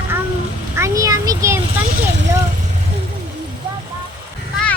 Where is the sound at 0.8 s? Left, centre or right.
Centre.